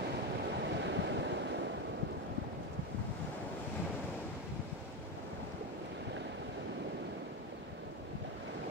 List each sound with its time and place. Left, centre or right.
0.6 s waves: right